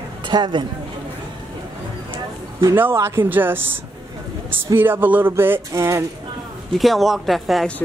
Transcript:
Tevin, you know I can just speed up a little bit and you can't walk that fast.